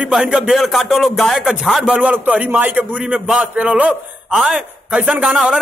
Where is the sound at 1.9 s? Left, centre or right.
Right.